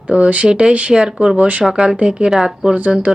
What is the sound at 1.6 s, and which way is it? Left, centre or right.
Speech, centre.